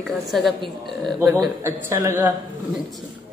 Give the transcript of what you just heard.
का बहुत अच्छा लगा। अच्छा।